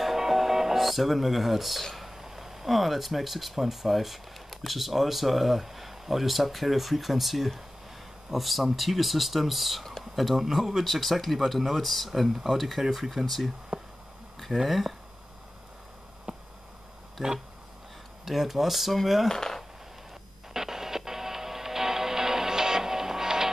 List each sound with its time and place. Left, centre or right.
0.0 s music: centre
2.2 s speech: centre
10.8 s speech: centre
13.7 s a sound: right
14.7 s speech: centre
16.3 s a sound: right
17.2 s speech: centre
19.2 s speech: centre
20.5 s music: centre